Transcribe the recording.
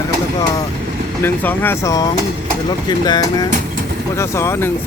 ครับแล้วก็ 1252 เป็นรถครีมแดงนะฮะบทส.